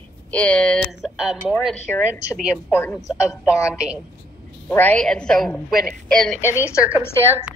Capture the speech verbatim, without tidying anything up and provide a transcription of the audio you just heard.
is uh, more adherent to the importance of bonding, right? And so when in any circumstance,